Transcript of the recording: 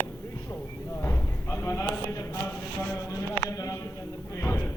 Прийшов на А 12 15 Віталій Володимирович до нас прийде.